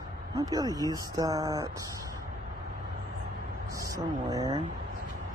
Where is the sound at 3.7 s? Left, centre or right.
Centre.